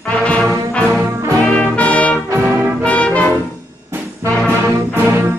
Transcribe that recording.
(no speech)